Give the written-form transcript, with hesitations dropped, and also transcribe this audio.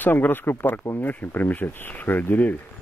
Сам городской парк, он не очень примечателен, что деревья.